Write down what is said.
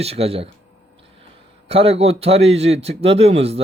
Çıkacak. Karekod tarayıcıyı tıkladığımızda.